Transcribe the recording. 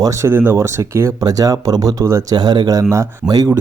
ವರ್ಷದಿಂದ ವರ್ಷಕ್ಕೆ ಪ್ರಜಾಪ್ರಭುತ್ವದ ಚೆಹರೆಗಳನ್ನು.